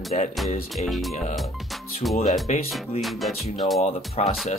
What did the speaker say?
That is a tool that basically lets you know all the process.